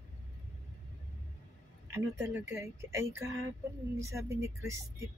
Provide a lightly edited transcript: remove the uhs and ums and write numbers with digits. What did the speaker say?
Ano talaga, ay kahapon, sabi ni Christy.